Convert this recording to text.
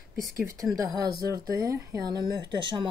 Biskvitim də hazırdır. Yəni möhtəşəm.